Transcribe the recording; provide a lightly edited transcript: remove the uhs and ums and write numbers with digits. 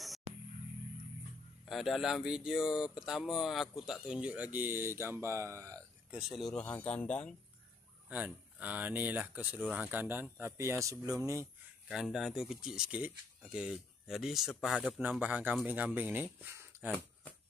Dalam video pertama aku tak tunjuk lagi gambar keseluruhan kandang kan. Inilah keseluruhan kandang, tapi yang sebelum ni kandang tu kecil sikit. Okey, jadi selepas ada penambahan kambing-kambing ni kan,